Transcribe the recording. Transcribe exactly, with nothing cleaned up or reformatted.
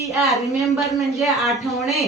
R, remember म्हणजे आठवणे.